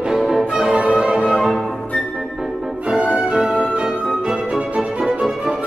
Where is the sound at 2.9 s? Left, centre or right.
Right.